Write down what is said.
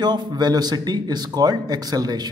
Of velocity is called acceleration.